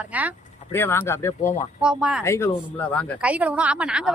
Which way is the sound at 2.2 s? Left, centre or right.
Centre.